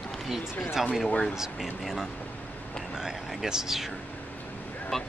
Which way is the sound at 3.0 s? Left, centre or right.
Centre.